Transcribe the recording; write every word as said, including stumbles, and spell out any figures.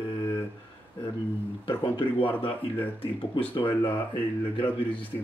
ehm, per quanto riguarda il tempo. Questo è, la, è il grado di resistenza.